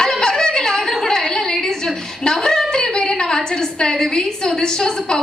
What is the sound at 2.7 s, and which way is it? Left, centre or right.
A woman's voice, centre.